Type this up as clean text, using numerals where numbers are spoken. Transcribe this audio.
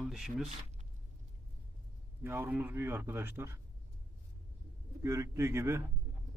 Dişimiz. Yavrumuz büyüyor arkadaşlar. Görüktüğü gibi.